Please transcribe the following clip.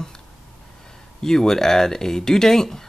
You would add a due date.